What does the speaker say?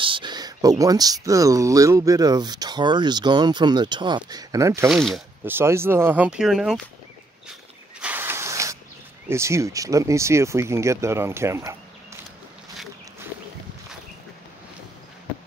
But once the little bit of tar is gone from the top, and I'm telling you, the size of the hump here now is huge. Let me see if we can get that on camera.